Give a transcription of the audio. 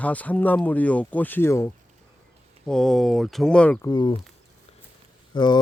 다 산나물이요, 꽃이요. 정말.